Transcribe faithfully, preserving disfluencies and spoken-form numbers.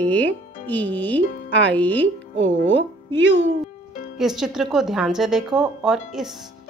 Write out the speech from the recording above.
E I O U. इस चित्र को ध्यान से देखो और इस।